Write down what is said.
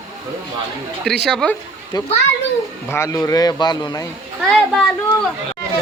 त्रिशा बघ तो. बालू. भालू रे, बालू नाही. बालू.